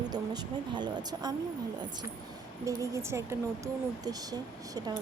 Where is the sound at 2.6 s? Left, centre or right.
Centre.